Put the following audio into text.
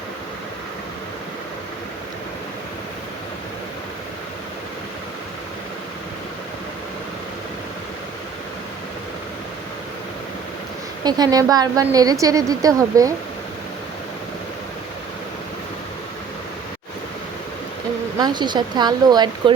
এখানে বারবার নেড়ে চেড়ে দিতে হবে। মাংসের সাথে আলু অ্যাড করে।